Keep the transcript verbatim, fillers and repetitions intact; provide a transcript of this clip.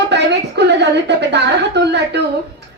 Private స్కూల్లో చదివితే పెద్ద అర్హత ఉన్నట్టు.